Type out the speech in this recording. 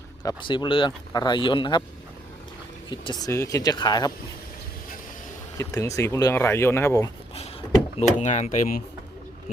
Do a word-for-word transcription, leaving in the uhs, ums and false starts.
กับสีบุญเรืองอะไรยนต์นะครับ คิดจะซื้อคิดจะขายครับ คิดถึงสีบุญเรืองอะไรยนต์นะครับผม ดูงานเต็ม